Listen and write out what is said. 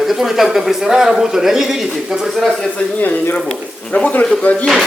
Которые там компрессора работали, они, видите, компрессора все отсоединены, они не работают. Работали только один.